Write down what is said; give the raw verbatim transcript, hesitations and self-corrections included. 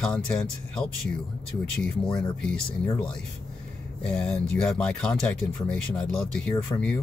Content helps you to achieve more inner peace in your life. And you have my contact information. I'd love to hear from you.